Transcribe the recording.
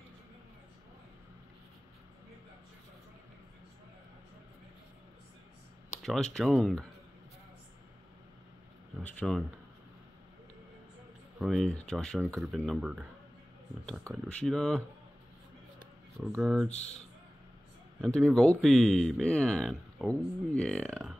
Josh Jung. Josh Jung. Only Josh Jung could have been numbered. Nataka Yoshida. Bogaerts. Anthony Volpe. Man. Oh, yeah.